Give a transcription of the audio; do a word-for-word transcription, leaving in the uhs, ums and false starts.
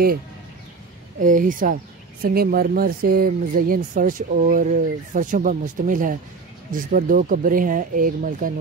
ये हिस्सा संग मरमर से मुज़य्यन फ़र्श और फ़र्शों पर मुश्तमिल है, जिस पर दो कब्रें हैं, एक मलका।